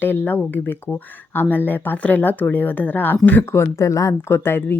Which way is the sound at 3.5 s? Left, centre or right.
Left.